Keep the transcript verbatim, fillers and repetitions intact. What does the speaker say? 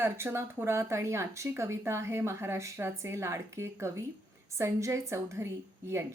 अर्चना थोरात आणि आजची कविता आहे महाराष्ट्राचे लाडके कवी संजय चौधरी यांची.